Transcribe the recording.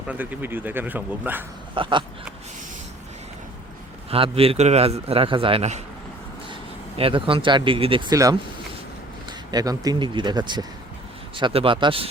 আপনাদেরকে ভিডিও দেখানো সম্ভব না, হাত বের করে রাখা যায় না। এতক্ষণ 4 ডিগ্রি দেখছিলাম, এখন 3 ডিগ্রি দেখাচ্ছে, সাথে বাতাস।